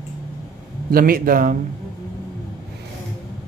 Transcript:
Lami dam.